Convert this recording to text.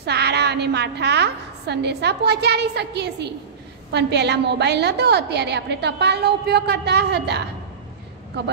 સારા અને માઠા સંદેશા પહોંચાડી શકીએ છીએ. પણ પહેલાં મોબાઈલ નહોતો, ત્યારે આપણે ટપાલનો ઉપયોગ કરતા હતા. ખબર?